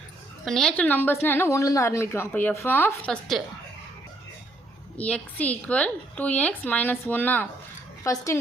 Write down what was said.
இப்போ நேச்சுரல் நம்பர்ஸ்னால் என்ன? ஒன்றுலேருந்து ஆரம்பிக்கும். இப்போ f of first x equal 2x minus ஒன்னா. ஃபஸ்ட்டு.